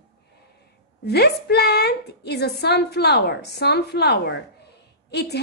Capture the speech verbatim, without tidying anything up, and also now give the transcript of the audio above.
This plant is a sunflower. Sunflower. It.